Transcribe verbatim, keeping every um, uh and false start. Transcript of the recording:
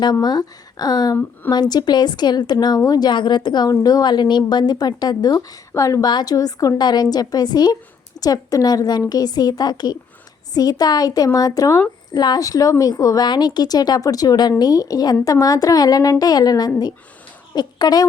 అమ్మ, మంచి ప్లేస్కి వెళ్తున్నావు, జాగ్రత్తగా ఉండు, వాళ్ళని ఇబ్బంది పెట్టద్దు, వాళ్ళు బాగా చూసుకుంటారని చెప్పేసి చెప్తున్నారు దానికి సీతకి. సీత అయితే మాత్రం లాస్ట్లో మీకు వ్యాన్ ఎక్కించేటప్పుడు చూడండి, ఎంత మాత్రం వెళ్ళనంటే వెళ్ళనంది, ఇక్కడే.